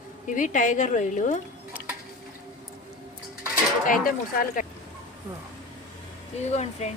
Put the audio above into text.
ఇవి టైగర్ రొయ్యలు. ఇకైతే ముసాలు. ఇదిగోండి ఫ్రెండ్స్.